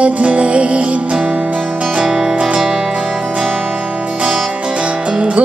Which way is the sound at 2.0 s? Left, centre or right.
Centre.